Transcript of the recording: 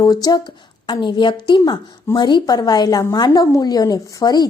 રોચક અને વ્યક્તિમાં મરી પરવાયેલા માનવ મૂલ્યોને ફરી.